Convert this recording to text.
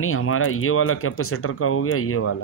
नहीं, हमारा ये वाला कैपेसिटर का हो गया, ये वाला।